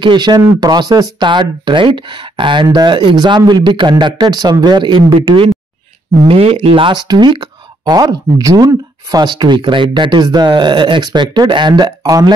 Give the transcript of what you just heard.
Application process start, right? And the exam will be conducted somewhere in between May last week or June first week, right? That is the expected. And the online